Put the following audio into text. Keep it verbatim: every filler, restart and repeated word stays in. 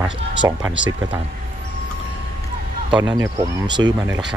สองพันสิบ ก็ตาม ตอนนั้นเนี่ยผมซื้อมาในราคา